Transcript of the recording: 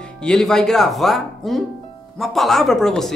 E ele vai gravar uma palavra para você.